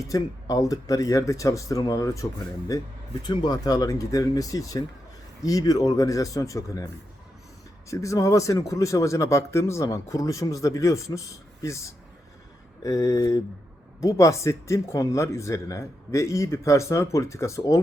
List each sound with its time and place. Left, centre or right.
0.1 s speech: left
3.2 s speech: left